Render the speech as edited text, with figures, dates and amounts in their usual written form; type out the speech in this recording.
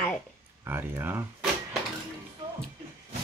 R. R이야.